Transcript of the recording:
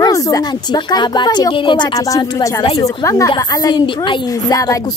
Olw'ensonga nti bategeire nti abantu bazirayo nga Cindy ayinza.